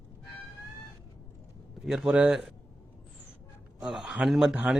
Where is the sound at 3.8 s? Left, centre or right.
Centre.